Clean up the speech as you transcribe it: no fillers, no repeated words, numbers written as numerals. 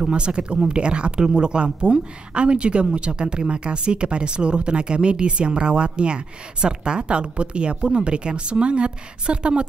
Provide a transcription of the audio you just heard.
Rumah Sakit Umum Daerah Abdul Moeloek Lampung, Amin juga mengucapkan terima kasih kepada seluruh tenaga medis yang merawatnya, serta tak luput ia pun memberikan semangat serta